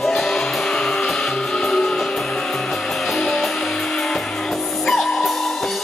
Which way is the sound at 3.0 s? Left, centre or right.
Centre.